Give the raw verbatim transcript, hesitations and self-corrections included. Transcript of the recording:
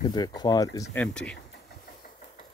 The quad is empty.